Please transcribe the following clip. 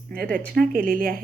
रचना केलेली आहे.